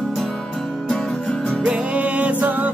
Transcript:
Raise up.